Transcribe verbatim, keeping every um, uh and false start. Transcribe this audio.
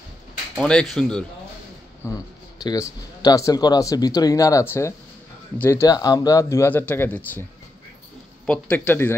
অনেক সুন্দর। হুম, ঠিক আছে, টার্সেল করা আছে, ভিতরে ইনার আছে, যেটা আমরা দুই হাজার টাকা দিচ্ছি। প্রত্যেকটা ডিজাইন।